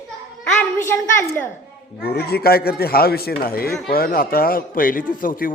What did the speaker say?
Admission काढलं. गुरुजी काय करते हा विषय नाही, पण आता पहिली ते चौथी.